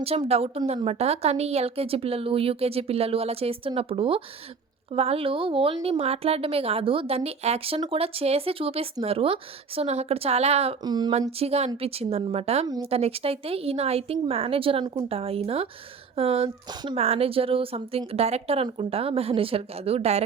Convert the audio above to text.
కొంచెం డౌట్ ఉందనమాట. కానీ ఎల్కేజీ పిల్లలు, యూకేజీ పిల్లలు అలా చేస్తున్నప్పుడు వాళ్ళు ఓన్లీ మాట్లాడడమే కాదు, దాన్ని యాక్షన్ కూడా చేసి చూపిస్తున్నారు. సో, నాకక్కడ చాలా మంచిగా అనిపించిందనమాట. ఇంకా నెక్స్ట్ అయితే ఈయన I think manager అనుకుంటా ఈయన. Manager something director అనుకుంటా. మేనేజర్ కాదు, డైరెక్టర్.